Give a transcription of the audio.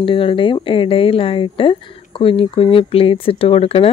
കളുടെയും ഇടയിലായിട്ട് കുഞ്ഞു കുഞ്ഞു പ്ലീറ്റ്സ് ഇട്ട് കൊടുക്കണം.